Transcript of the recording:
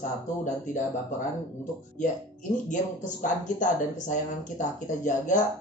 Bersatu dan tidak baperan untuk ya ini game kesukaan kita dan kesayangan kita, kita jaga.